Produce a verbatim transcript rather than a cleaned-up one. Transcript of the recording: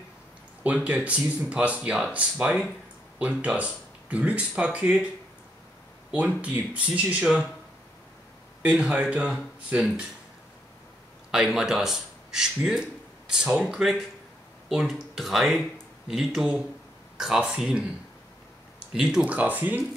Und der Season Pass Jahr zwei und das Deluxe-Paket und die psychische Inhalte sind einmal das Spiel, Soundtrack und drei Lithografien. Lithografien.